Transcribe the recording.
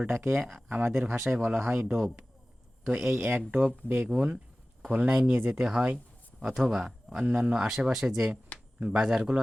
আমাদের ভাষায় বলা হয় ডোব। তো এই এক ডোব বেগুন খুলনায় নিয়ে যেতে হয় অথবা অন্যান্য আশেপাশে যে বাজারগুলো।